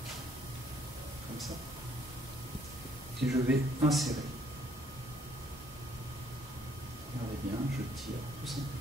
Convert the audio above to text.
Comme ça. Et je vais insérer. Regardez bien, je tire tout simplement.